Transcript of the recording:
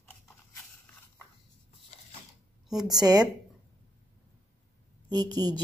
Headset, EKG.